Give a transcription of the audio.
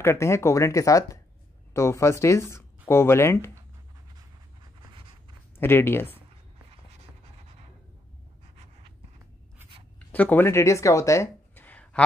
करते हैं कोवलेंट के साथ। तो first is covalent radius. तो कोवलेंट रेडियस क्या होता है?